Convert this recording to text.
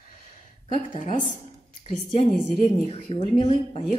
Как-то раз крестьяне из деревни Хёльмилы поехали.